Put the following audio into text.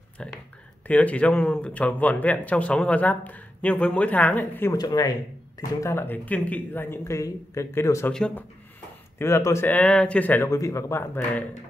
Đấy. Thì nó chỉ trong tròn vỏn vẹn trong 60 hoa giáp. Nhưng với mỗi tháng ấy, khi mà chọn ngày thì chúng ta lại phải kiêng kỵ ra những cái điều xấu trước. Thì bây giờ tôi sẽ chia sẻ cho quý vị và các bạn về.